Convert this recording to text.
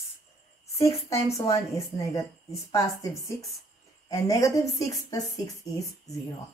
6 times 1 is positive 6. And negative 6 plus 6 is 0.